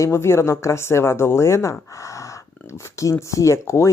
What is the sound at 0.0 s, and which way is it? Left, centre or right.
Speech, left.